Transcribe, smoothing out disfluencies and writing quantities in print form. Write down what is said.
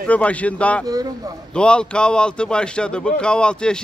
Başında doğal kahvaltı başladı. Bu kahvaltıya